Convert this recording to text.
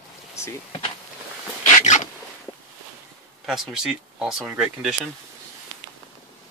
Seat. Passenger seat also in great condition.